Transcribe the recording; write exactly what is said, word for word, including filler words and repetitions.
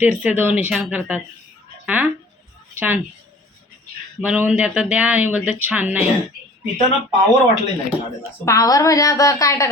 तिरसे दोन निशाण करतात. हा, छान बनवून द्या तर द्या आणि बोलतात छान नाही. पिताना पावर वाटले नाही काढायला असं. पावर म्हणजे आता काय टाक.